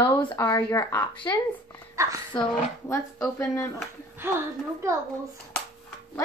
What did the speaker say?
Those are your options. So let's open them up. No doubles.